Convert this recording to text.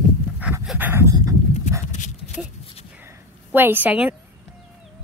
Wait a second.